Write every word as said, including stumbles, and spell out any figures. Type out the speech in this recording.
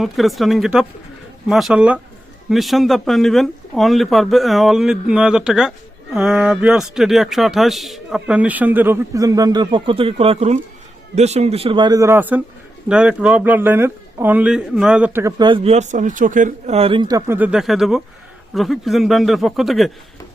চমৎকার standing get up, মাশাল্লাহ। নিঃসন্দেহে আপনারা নেবেন, অনলি পারবে অনলি নয় হাজার টাকা। বিয়ার্স, টেডি একশো আঠাশ, আপনার নিঃসন্দেহে রফিক পিজন ব্র্যান্ডের পক্ষ থেকে ক্রয় করুন। দেশ এবং দেশের বাইরে যারা আছেন, ডাইরেক্ট র ব্লাড লাইনের অনলি নয় হাজার টাকা প্রাইস। ভিউয়ার্স, আমি চোখের রিংটা আপনাদের দেখাই দেবো রফিক পিজন ব্র্যান্ডের পক্ষ থেকে।